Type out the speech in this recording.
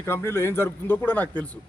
కంపెనీలో ఏం జరుగుతుందో కూడా నాకు తెలుసు.